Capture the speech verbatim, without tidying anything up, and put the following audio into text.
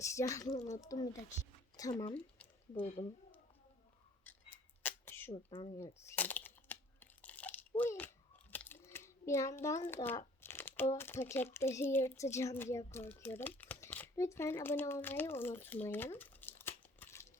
Açacağımı unuttum, bir dakika. Tamam. Buldum. Şuradan yırtayım. Uy. Bir yandan da o paketleri yırtacağım diye korkuyorum. Lütfen abone olmayı unutmayın.